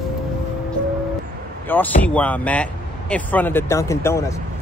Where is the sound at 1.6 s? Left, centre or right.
Centre.